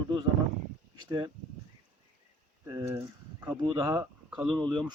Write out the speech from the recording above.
Olduğu zaman işte kabuğu daha kalın oluyormuş.